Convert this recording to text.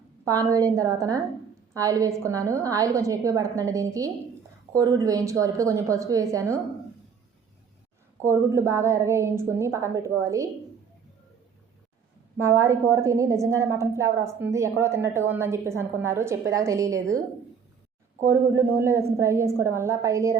Pan వేడైన తర్వాత oil వేసుకున్నాను. ఆయిల్ కొంచెం ఎక్కువ పడుతుందండి దీనికి. కోడిగుడ్లు వేయించుకోవాలి. ఇప్పుడు కొంచెం పసుపు వేసాను. కోడిగుడ్లు బాగా ఎర్రగా వేయించుకుని పక్కన పెట్టుకోవాలి. మా వారి కూర తిని నిజంగానే మటన్ ఫ్లేవర్ వస్తుంది, ఎక్కడో తిన్నట్టుగా ఉందని చెప్పేసి అనుకున్నారు. చెప్పేదాకా తెలియలేదు. కోడిగుడ్లు నూనెలో వేసుకుని ఫ్రై చేసుకోవడం వల్ల పై లేయర్.